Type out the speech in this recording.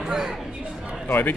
Oh, I think.